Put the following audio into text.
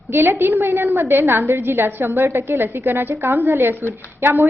गेल्या 3 महिन्यांमध्ये नांदेड जिल्ह्यात 100% लसीकरणाचे काम झाले असून या मोहिमेत.